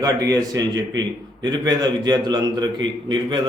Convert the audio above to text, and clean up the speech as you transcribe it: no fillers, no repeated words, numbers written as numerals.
DSC అని చెప్పి నిరుపేద విద్యార్థులందరికీ నిరుపేద.